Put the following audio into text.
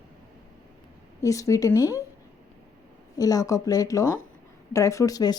ఈ స్వీట్ని ఇలా ఒక ప్లేట్లో డ్రై ఫ్రూట్స్ వేసి.